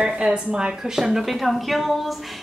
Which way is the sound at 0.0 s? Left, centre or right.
Right.